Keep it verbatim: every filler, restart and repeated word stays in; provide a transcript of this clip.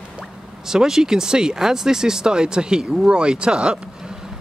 So as you can see, as this is started to heat right up,